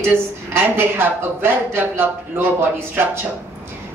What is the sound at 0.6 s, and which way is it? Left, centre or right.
Speech, right.